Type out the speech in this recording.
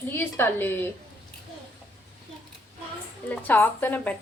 Please తల్లి, ఇలా చాక్తోనే better.